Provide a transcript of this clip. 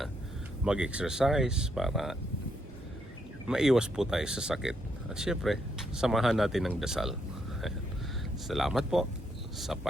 Mag-exercise para maiwas po tayo sa sakit. At syempre, samahan natin ng dasal. Salamat po sa